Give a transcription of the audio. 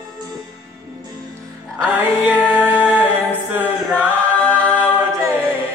I am surrounded.